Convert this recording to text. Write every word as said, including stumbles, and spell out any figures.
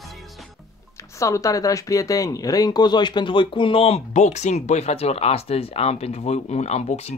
Salutare, dragi prieteni! Reincozo aici pentru voi cu un nou unboxing. Băi, fraților, astăzi am pentru voi un unboxing.